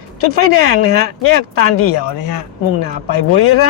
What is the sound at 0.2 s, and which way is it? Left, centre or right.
Speech, left.